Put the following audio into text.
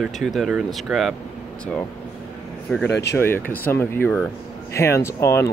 Two that are in the scrap, so figured I'd show you because some of you are hands-on.